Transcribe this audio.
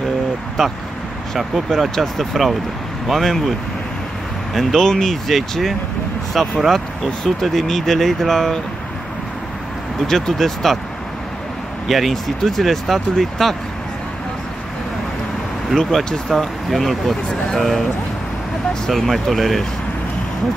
Tac și acoperă această fraudă. Oameni buni, în 2010 s-a furat 100.000 de lei de la bugetul de stat, iar instituțiile statului tac. Lucrul acesta eu nu-l pot să-l mai tolerez.